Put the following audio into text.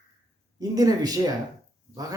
ಇಂದಿನ ವಿಷಯ ಬಹಳ.